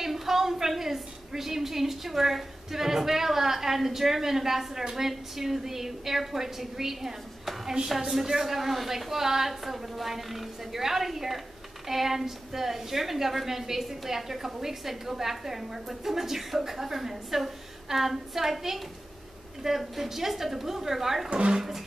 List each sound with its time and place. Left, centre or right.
0.0 s a woman's voice: centre
21.3 s speech: right